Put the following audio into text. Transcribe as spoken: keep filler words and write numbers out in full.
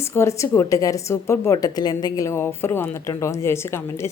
കുറച്ച് കൂട്ടുകാർ സൂപ്പർ ബോട്ടത്തിൽ എന്തെങ്കിലും ഓഫർ വന്നിട്ടുണ്ടോ എന്ന് ചോദിച്ച് കമൻറ്റ്.